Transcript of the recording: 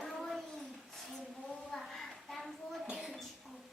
На річці була, там водичку.